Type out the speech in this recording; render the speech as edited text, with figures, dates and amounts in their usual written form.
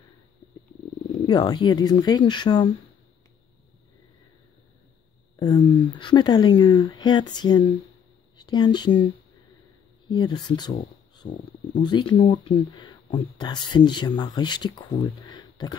Ja, hier diesen Regenschirm. Schmetterlinge, Herzchen, Sternchen. Hier, das sind so Musiknoten. Und das finde ich ja mal richtig cool. Da